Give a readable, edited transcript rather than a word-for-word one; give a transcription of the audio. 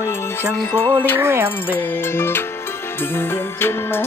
Chẳng cố líu em về, bình yên trên mái.